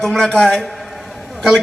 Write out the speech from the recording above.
তোমরা কায়? কালে।